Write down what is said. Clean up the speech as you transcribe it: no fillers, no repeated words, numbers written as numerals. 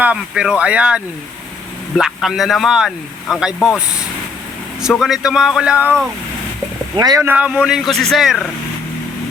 Pero ayan, black cam na naman ang kay boss. So ganito mga kulaong. Ngayon hamunin ko si sir.